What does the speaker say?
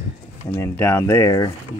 And then down there, you